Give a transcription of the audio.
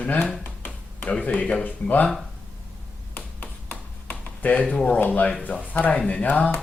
는 여기서 얘기하고 싶은 건 dead or alive죠. 살아있느냐.